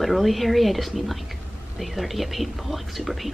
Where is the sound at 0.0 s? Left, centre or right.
Centre.